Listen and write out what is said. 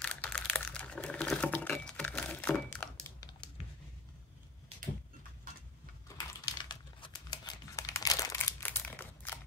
(no speech)